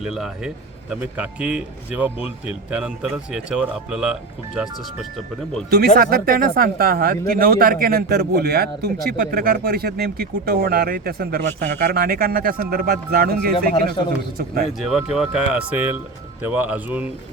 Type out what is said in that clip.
आहे. त्यामुळे काकी जेव्हा बोलतील त्यानंतरच याच्यावर आपल्याला खूप जास्त स्पष्टपणे बोलतील. तुम्ही सातत्यानं सांगता आहात की 9 तारखेनंतर बोलूयात. तुमची पत्रकार परिषद नेमकी कुठं होणार आहे त्या संदर्भात सांगा, कारण अनेकांना त्या संदर्भात जाणून घ्यायचं आहे की नको उत्सुकता आहे. नाही, जेव्हा केव्हा काय असेल तेव्हा अजून.